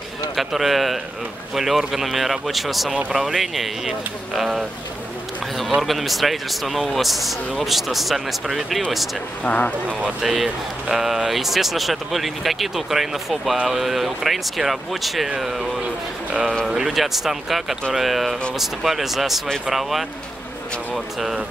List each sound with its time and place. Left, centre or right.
0.4 s speech: centre
5.8 s speech: centre
9.4 s speech: left
10.2 s speech: centre
15.2 s speech: centre
16.6 s speech: centre